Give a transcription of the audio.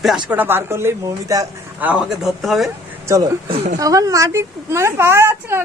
Brush কটা বার করলেই মৌমিতা আমাকে ধরতে হবে। চলো। এখন মাটি মানে পাওয়া যাচ্ছে না।